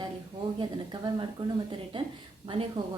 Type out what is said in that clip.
ಅಲ್ಲಿ ಹೋಗಿ ಅದನ್ನು ಕವರ್ ಮಾಡಿಕೊಂಡು ಮತ್ತು ರಿಟರ್ನ್ ಮನೆಗೆ ಹೋಗುವ.